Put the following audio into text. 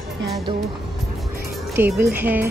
यहाँ दो टेबल है।